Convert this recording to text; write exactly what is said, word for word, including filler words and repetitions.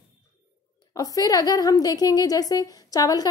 और फिर अगर हम देखेंगे जैसे चावल का।